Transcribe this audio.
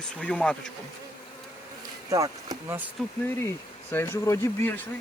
Свою маточку. Так, наступний рій. Цей вже вроді більший.